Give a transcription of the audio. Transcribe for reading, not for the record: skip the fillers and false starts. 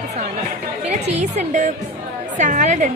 സാധനം. പിന്നെ ചീസ് ഉണ്ട്, സാലഡ് ഉണ്ട്.